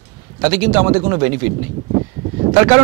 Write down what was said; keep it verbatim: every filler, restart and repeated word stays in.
তাতে কিন্তু আমাদের কোনো বেনিফিট নেই। তার কারণ।